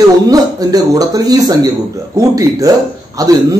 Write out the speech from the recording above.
1-ന്റെ കൂട്ടത്തിൽ ഈ സംഖ്യ കൂട്ടുക. കൂട്ടിയിട്ട് അത്.